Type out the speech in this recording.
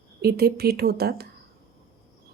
इथे फिट होतात.